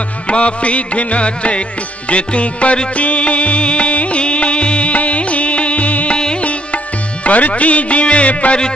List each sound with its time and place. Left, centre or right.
0.3 s music: left
6.1 s music: left
6.4 s music: left